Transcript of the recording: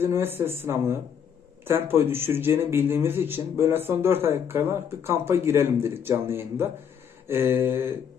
Üniversite sınavını tempoyu düşüreceğini bildiğimiz için böyle son 4 ay kadar bir kampa girelim dedik canlı yayında.